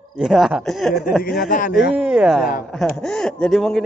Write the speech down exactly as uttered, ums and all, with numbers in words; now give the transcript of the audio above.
Ya. Biar jadi kenyataan ya. Iya. Siap. Jadi mungkin.